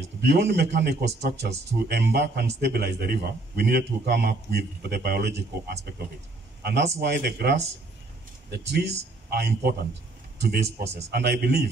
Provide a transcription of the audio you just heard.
Beyond mechanical structures to embark and stabilize the river, we needed to come up with the biological aspect of it. And that's why the grass, the trees are important to this process. And I believe